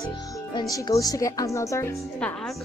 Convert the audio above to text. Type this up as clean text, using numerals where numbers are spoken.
When she goes to get another bag.